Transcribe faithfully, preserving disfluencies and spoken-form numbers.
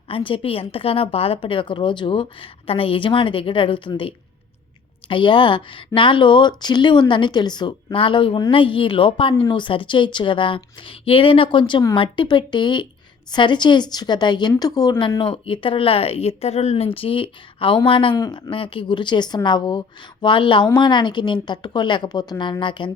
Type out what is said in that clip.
అని చెప్పి ఎంతగానో బాధపడి ఒకరోజు తన యజమాని దగ్గర అడుగుతుంది. అయ్యా, నాలో చిల్లి ఉందని తెలుసు, నాలో ఉన్న ఈ లోపాన్ని నువ్వు సరిచేయచ్చు కదా, ఏదైనా కొంచెం మట్టి పెట్టి సరిచేయచ్చు కదా, ఎందుకు నన్ను ఇతరుల ఇతరుల నుంచి అవమానానికి గురి చేస్తున్నావు? వాళ్ళ అవమానానికి నేను తట్టుకోలేకపోతున్నాను, నాకు.